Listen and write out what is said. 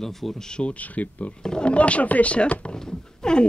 Dan voor een soort schipper. Een mosselvissen. En